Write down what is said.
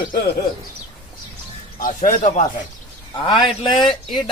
આ તો પાછળ. હા, એટલે એ.